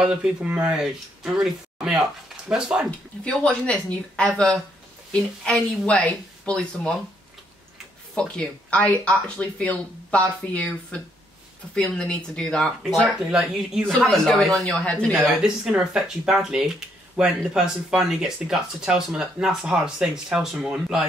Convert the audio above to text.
Other people my age. It really f***ed me up. But it's fine. If you're watching this and you've ever, in any way, bullied someone, fuck you. I actually feel bad for you for feeling the need to do that. Exactly, like you have a life going on your head to do that. This is going to affect you badly when the person finally gets the guts to tell someone that, and that's the hardest thing to tell someone. Like,